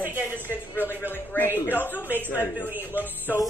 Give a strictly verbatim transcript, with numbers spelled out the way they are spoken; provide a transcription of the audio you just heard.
Again, just fits really, really great. It also makes my booty look so